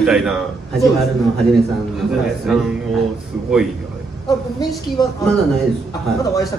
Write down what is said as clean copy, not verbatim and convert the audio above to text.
たいな。はじまるのはじめさんの。はじめさんもすごい。あ、面識はまだないです。あ、まだお会いした。